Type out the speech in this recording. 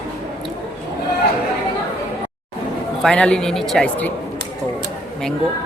Finally নিয়ে নিচ্ছে ice cream, তো ম্যাঙ্গো।